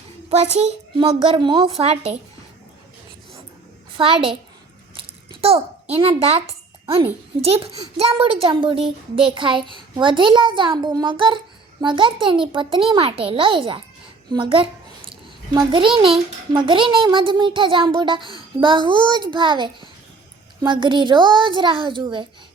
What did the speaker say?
પછી મગર મોં ફાડે તો એના દાંત અને જીભ જાંબુડી જાંબુડી દેખાય. વધેલા જાંબુ મગર તેની પત્ની માટે લઈ જાય. મગરીને મધમીઠા જાંબુડા બહુ જ ભાવે. મગરી રોજ રાહ જુએ.